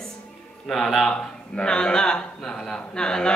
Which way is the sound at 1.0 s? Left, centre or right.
Centre.